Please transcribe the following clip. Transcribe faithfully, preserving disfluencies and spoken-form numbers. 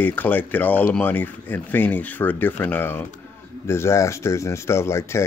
Collected all the money in Phoenix for different uh, disasters and stuff like that.